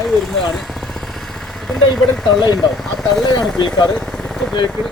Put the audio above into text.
വരുന്നതാണ്. ഇതിന്റെ ഇവിടെ തള്ളയുണ്ടാവും. ആ തള്ളയാണ് ഉപയോഗിക്കാറ്. വിത്ത് ഉപയോഗിക്കുന്നത്.